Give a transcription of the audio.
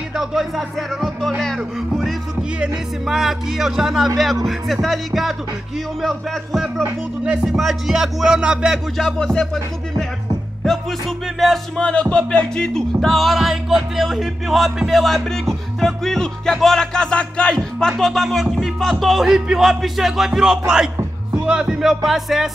Dá o 2-0, eu não tolero. Por isso que é nesse mar aqui eu já navego. Cê tá ligado que o meu verso é profundo. Nesse mar de ego eu navego, já você foi submerso. Eu fui submerso, mano, eu tô perdido. Da hora encontrei o hip hop, meu abrigo. Tranquilo, que agora a casa cai. Pra todo amor que me faltou, o hip hop chegou e virou pai. Suave, meu parceiro.